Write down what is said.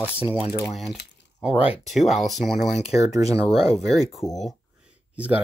Alice in Wonderland. All right, two Alice in Wonderland characters in a row. Very cool. He's got